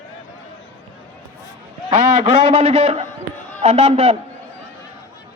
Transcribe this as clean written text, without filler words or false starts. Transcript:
হ্যাঁ, ঘোড়ার মালিকের নাম দেন।